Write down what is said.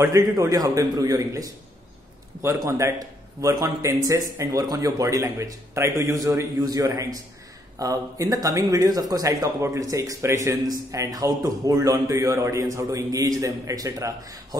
Already told you how to improve your English. Work on that, work on tenses and work on your body language. Try to use your hands. In the coming videos, of course, I'll talk about, let's say, expressions and how to hold on to your audience, how to engage them, etc. How